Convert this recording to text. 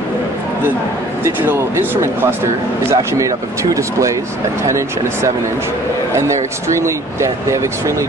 The digital instrument cluster is actually made up of two displays, a 10-inch and a 7-inch, and they're extremely dense. They have extremely